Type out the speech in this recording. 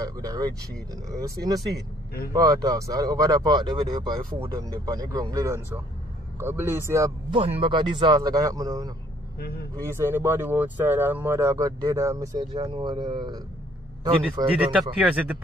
With a red sheet, you know. You see it? Part off, so over that part there with the food them there on the ground, lay down so. I believe say a one bag of disaster can happen now, you know. We say anybody outside and mother got dead and me say, John, what Did it appear as if the